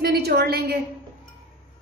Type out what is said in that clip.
में निचोड़ लेंगे।